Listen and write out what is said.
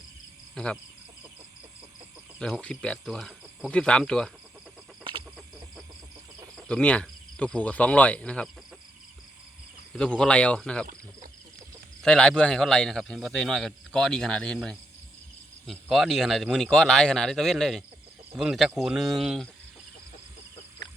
นะครับ 168 ตัว 63 ตัว ตัวเมีย ตัวผู้ก็ 200 นะครับ ตัวผู้เขาไล่เอานะครับ ใส่หลายเพื่อให้เขาไล่นะครับ เห็นบ่ ตัวน้อยก็เกาะดีขนาดนี้ เห็นบ่นี่ นี่เกาะดีขนาดนี้ มื้อนี้เกาะหลายขนาดนี้ ตะเว็นเลยนี่ เบิ่งจักคู่หนึ่ง